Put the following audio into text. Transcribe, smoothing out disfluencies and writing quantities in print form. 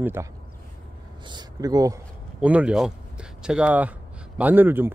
그리고 오늘요, 제가 마늘을 좀.